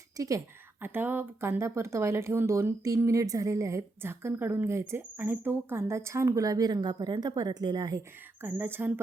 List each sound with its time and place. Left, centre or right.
0.2 s a woman's voice: right
0.8 s speech: right
1.5 s speech: right
6.4 s a woman's voice: right
8.4 s speech: right